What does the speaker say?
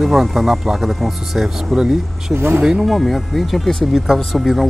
Levantando a placa da Construservice por ali, chegando bem no momento, nem tinha percebido que estava subindo.